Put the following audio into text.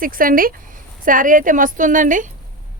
6 అండి. శారీ అయితే మస్తు ఉందండి.